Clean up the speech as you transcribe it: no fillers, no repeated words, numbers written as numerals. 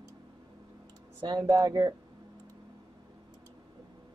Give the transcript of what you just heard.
Sandbagger.